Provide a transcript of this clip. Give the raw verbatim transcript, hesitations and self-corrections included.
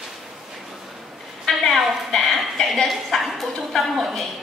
Anh Đào đã chạy đến sảnh của trung tâm hội nghị.